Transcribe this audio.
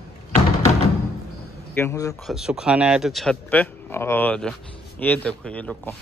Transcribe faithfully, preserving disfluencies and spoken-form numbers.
गेहूँ सुखाने आए थे छत पे, और ये देखो ये लोग को।